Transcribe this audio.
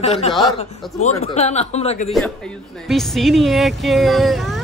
यार बहुत बड़ा नाम रख दिया भाई उसने। अभी सीन ये है कि।